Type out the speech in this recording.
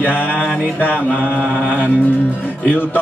Jääni tämän. Ilta.